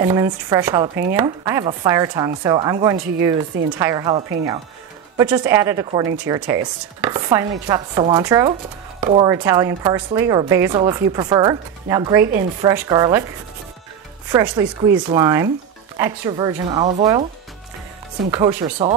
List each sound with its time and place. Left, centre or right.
0.0 s speech: centre
14.3 s speech: centre
18.3 s speech: centre